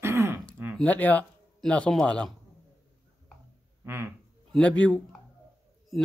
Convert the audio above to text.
Na ɗaya, na san malam. Na biyu.